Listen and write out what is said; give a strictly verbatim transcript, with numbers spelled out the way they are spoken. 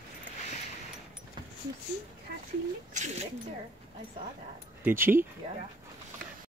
You see, Cassie licks She licked her. I saw that. Did she? Yeah. Yeah.